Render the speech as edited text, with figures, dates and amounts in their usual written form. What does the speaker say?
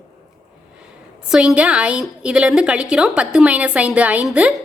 So இங்கே இதுலேருந்து கழிக்கிறோம். 10 மைனஸ் 5 5.